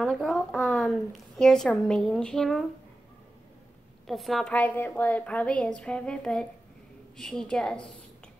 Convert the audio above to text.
Girl. Here's her main channel. That's not private. Well, it probably is private, but she just